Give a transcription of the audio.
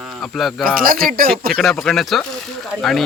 आपला खेकडा पकडण्याचं आणि.